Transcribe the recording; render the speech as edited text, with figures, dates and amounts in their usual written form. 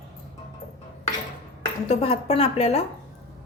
आणि तो भात पण आपल्याला.